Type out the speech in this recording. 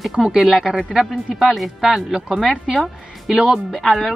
Es como que en la carretera principal están los comercios y luego a lo largo